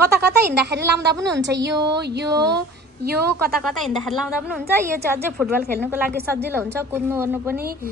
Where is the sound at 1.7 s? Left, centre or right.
Centre.